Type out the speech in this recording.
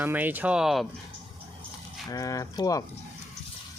ไม่ชอบ พวก